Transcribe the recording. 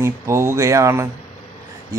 പോവുകയാണ്.